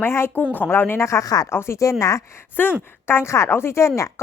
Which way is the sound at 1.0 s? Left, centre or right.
Left.